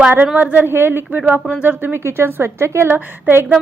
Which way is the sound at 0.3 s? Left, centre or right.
Right.